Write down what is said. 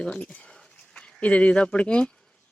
ఇది దిగేటప్పటికి.